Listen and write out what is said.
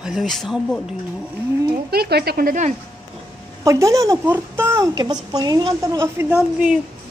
Hala, saba din na. Oh, pero kwarta ko na doon. Pagdala na kwarta. Kay basta pangingan tarong affidavit.